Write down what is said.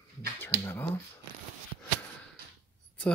Turn that off. It's a